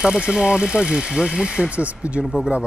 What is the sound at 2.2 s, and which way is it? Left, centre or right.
Speech, centre.